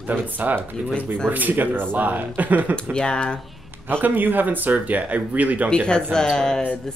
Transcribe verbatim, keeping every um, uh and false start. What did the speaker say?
That would suck because You win some, we work together a you lose lot. some. Yeah. How come you haven't served yet? I really don't get how Because tennis works. uh, the